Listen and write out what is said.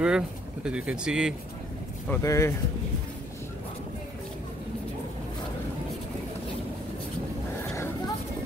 As you can see over there.